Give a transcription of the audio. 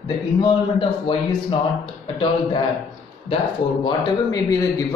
The involvement of y is not at all there. Therefore, whatever may be the given